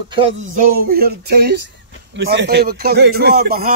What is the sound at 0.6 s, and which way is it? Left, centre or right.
A man's voice, right.